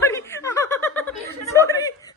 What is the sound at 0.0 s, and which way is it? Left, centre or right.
Chuckle, centre.